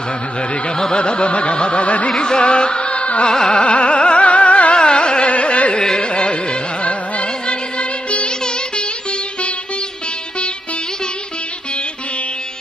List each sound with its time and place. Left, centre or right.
0.9 s a sound: left
2.0 s music: left
3.3 s carnatic music: left
3.6 s music: left
4.7 s carnatic music: left
5.3 s carnatic music: left
5.9 s music: left
8.3 s music: left